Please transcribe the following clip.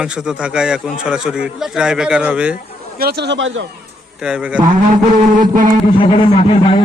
মাংস তো থাকায় এখন সরাসরি ট্রাইবেকার হবে। ট্রাইবেকার। বারবার করে অনুরোধ করা হচ্ছে সকলে মাঠের বাইরে।